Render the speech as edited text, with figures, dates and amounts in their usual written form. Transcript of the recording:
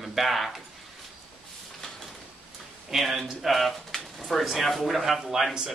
The back. And for example, we don't have the lighting set